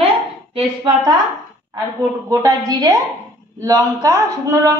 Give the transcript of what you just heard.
তেজপাতা আর গোটা জিরে, লঙ্কা, শুকনো লঙ্কা।